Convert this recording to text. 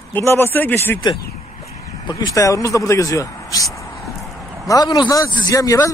Bunlar baksana hep yeşillikte. Bak 3 tane yavrumuz da burada geziyor. Pişt. Ne yapıyorsunuz lan siz? Yem yemez